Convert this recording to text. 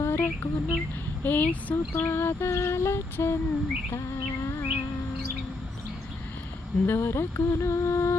దొరకును యేసు పాదాల చెంత, దొరకును.